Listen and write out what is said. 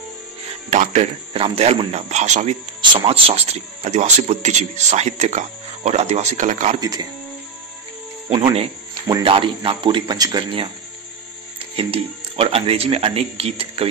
Doctor Ramdayal Munda भाषाविद, समाजशास्त्री, आदिवासी बुद्धिजीवी, साहित्यकार और आदिवासी कलाकार भी थे। उन्होंने मुंडारी, नागपुरी, पंचगरनिया, हिंदी और अंग्रेजी में अनेक गीत, कविताएं।